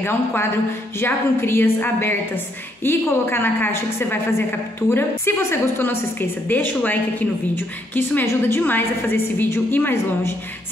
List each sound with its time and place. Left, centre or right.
0.0 s a woman's voice: left
8.3 s a woman's voice: left
8.6 s a woman's voice: left